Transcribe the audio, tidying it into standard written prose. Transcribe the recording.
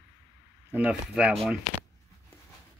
Enough of that one.